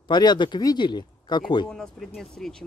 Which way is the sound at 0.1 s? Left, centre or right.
Left.